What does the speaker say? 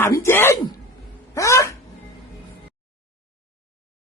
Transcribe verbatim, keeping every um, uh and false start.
ามจริงๆฮะ